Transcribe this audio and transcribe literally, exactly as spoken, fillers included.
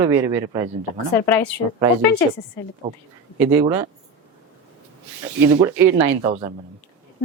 వేరే వేరే ప్రైస్ ఉంటుంది madam. Sir, price open Price కూడా చేసేసండి. ఓకే. ఇది కూడా ఇది కూడా eight nine thousand madam.